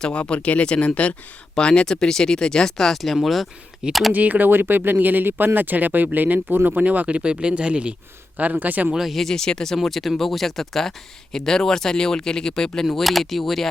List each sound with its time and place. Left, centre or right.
0.0 s speech: left; by 3.5 s centre
4.1 s speech: right
8.4 s speech: right
9.0 s speech: centre
9.7 s speech: centre